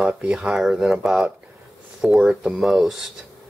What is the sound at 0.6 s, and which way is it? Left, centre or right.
Speech, centre.